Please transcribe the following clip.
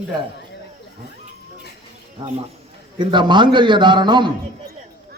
ஆமா, இந்த மாங்கல்ய தாரணம்.